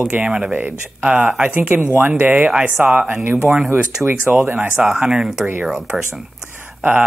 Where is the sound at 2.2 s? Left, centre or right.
Right.